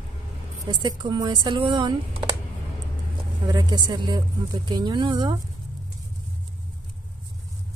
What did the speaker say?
Este, como es algodón, habrá que hacerle un pequeño nudo.